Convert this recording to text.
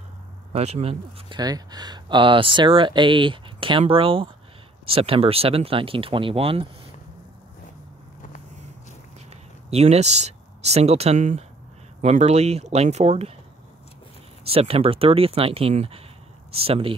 Regiment, okay. Sarah A. Cambrell, September 7th, 1921. Eunice Singleton Wimberly Langford, September 30th, 1970.